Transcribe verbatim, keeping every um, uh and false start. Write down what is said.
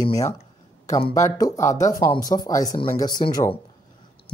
Compared to other forms of Eisenmenger syndrome.